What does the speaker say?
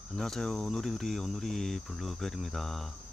안녕하세요. 누리누리 오누리 블루베리입니다.